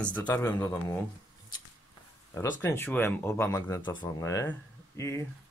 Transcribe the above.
Dotarłem do domu, rozkręciłem oba magnetofony i